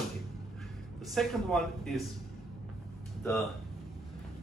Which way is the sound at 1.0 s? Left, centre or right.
Centre.